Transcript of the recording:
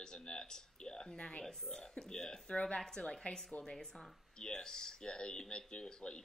There's a net. Yeah. Nice. Yeah. Throwback to like high school days, huh? Yes. Yeah. Hey, you make do with what you